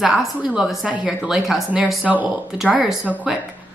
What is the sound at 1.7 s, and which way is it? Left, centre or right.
Speech, centre.